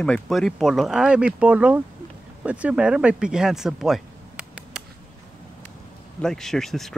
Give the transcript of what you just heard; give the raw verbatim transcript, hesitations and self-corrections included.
My buddy Polo. Hi, mi Polo. What's the matter, my big handsome boy? Like, share, subscribe.